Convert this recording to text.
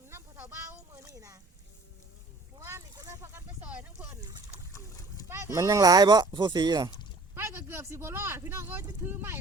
นำพ่อเฒ่าเบ้ามื้อนี้นะ เมื่อวานนี่ก็เลยพากันไปซอยทั้งเพิ่น มันยังหลายบ่โซสีน่ะ ไปก็เกือบสิบ่รอดพี่น้องเอ้ยจะถือไม้